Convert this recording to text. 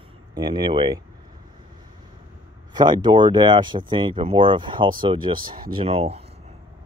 And anyway, kind of like DoorDash, I think, but more of also just general.